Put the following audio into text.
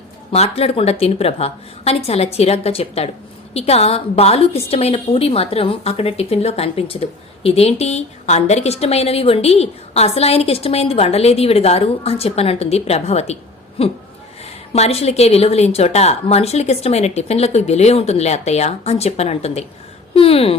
మాట్లాడకుండా తిను ప్రభ అని చాలా చిరాగ్గా చెప్తాడు. ఇక బాలుకిష్టమైన పూరి మాత్రం అక్కడ టిఫిన్లో కనిపించదు. ఇదేంటి, అందరికిష్టమైనవి వండి అసలు ఆయనకి ఇష్టమైంది వండలేదు ఈవిడ గారు అని చెప్పనంటుంది ప్రభావతి. మనుషులకే విలువలేని చోట మనుషులకిష్టమైన టిఫిన్లకు విలువే ఉంటుందిలే అత్తయ్య అని చెప్పనంటుంది.